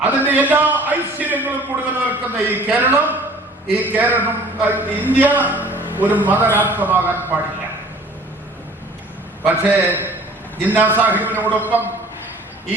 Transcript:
അതിന്റെ എല്ലാ ഐശ്വര്യങ്ങളും കൂടി നിലനിൽക്കുന്ന ഈ കേരളം, ഇന്ത്യ ഒരു മതരാഷ്ട്രമാകാൻ പാടില്ല. പക്ഷേ ജിന്നാ സാഹിബിനോടൊപ്പം ഈ